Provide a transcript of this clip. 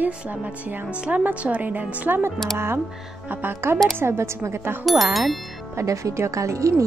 Selamat siang, selamat sore, dan selamat malam. Apa kabar sahabat sepengetahuan? Pada video kali ini